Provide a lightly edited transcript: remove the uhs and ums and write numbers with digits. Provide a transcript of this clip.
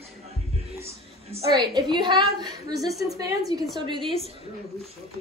All right, if you have resistance bands, you can still do these.